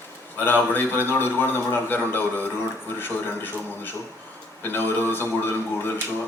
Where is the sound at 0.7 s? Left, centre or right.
Left.